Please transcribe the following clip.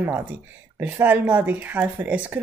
الماضي. بالفعل الماضي حرف ال S.